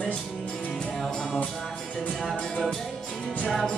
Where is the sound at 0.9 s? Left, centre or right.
Centre.